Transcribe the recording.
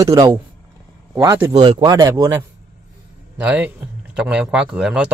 Từ đầu. Quá tuyệt vời, quá đẹp luôn em. Đấy, trong này em khóa cửa em nói.